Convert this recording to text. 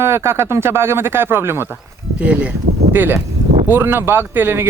काका, तुमच्या बागेमध्ये काय प्रॉब्लेम होता? तेल्या. तेल्या, पूर्ण बाग तेल्याने.